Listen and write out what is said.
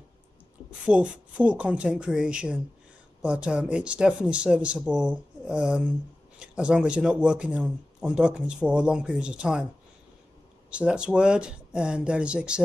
full content creation, but it's definitely serviceable as long as you're not working on documents for long periods of time. So that's Word, and that is Excel.